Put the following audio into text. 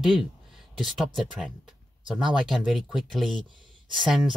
Do to stop the trend? So now I can very quickly sense.